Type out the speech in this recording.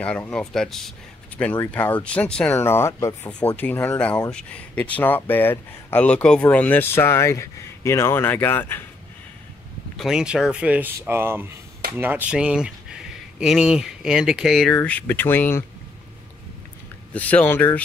I don't know if it's been repowered since then or not, but for 1,400 hours, it's not bad. I look over on this side, you know, and I got clean surface. I'm not seeing any indicators between the cylinders.